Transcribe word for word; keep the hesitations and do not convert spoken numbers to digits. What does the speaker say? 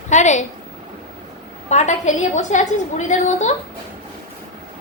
হ্যাঁ রে, পাটা খেলিয়ে বসে আছিস বুড়িদের মতো।